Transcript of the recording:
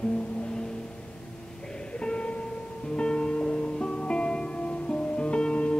(no speech)